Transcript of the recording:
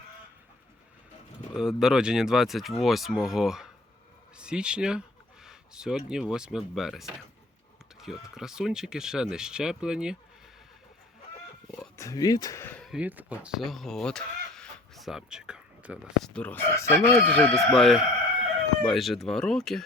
Народжені 28 січня, сьогодні 8 березня. Такі от красунчики, ще не щеплені. От, від оцього от самчика. Це у нас дорослий самець, вже десь має майже 2 роки.